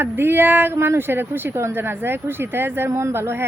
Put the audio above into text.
দিয়া মানুষের খুশি করন জানা যায়, খুশিতে যার মন ভালো হ্যাঁ।